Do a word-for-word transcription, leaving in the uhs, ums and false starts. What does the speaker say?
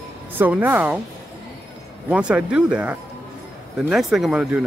So now, once I do that, the next thing I'm gonna do